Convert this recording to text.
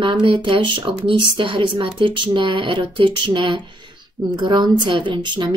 Mamy też ogniste, charyzmatyczne, erotyczne, gorące wręcz.